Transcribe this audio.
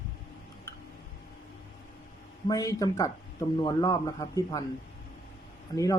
ไม่จำกัดจำนวนรอบนะครับที่พัน อันนี้เรา